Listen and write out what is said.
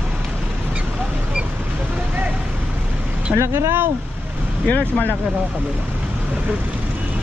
Malaki raw. Yes, malaki raw kabila.